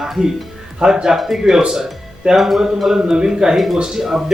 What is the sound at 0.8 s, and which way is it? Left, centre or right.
Speech, centre.